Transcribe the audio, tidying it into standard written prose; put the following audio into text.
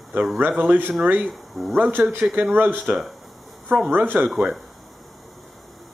The revolutionary Roto Chicken Roaster from Rotoquip.